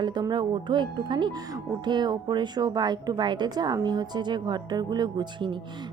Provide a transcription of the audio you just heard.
তোমরা ওঠো একটুখানি, উঠে ওপরে শো বা একটু বাইরে যাও, আমি হচ্ছে যে ঘরটরগুলো গুছিয়ে নিই।